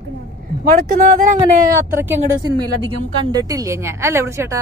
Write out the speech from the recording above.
വടക്കുനാഥൻ അങ്ങനെ അത്രയ്ക്ക് അങ്ങോട്ട് സിനിമയിൽ അധികം കണ്ടിട്ടില്ല ഞാൻ, അല്ലേ ചേട്ടാ?